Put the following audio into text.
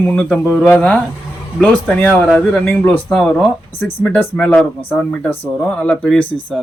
350 ரூபா தான். ப்ளவுஸ் தனியாக வராது, ரன்னிங் ப்ளவுஸ் தான் வரும். 6 மீட்டர்ஸ் மேலே இருக்கும், 7 மீட்டர்ஸ் வரும். நல்லா பெரிய சைஸாக.